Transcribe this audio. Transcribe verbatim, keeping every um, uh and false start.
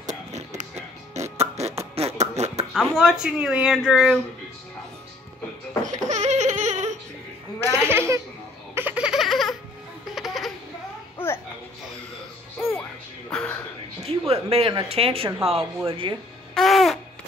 I'm watching you, Andrew. You ready? You wouldn't be an attention hog, would you?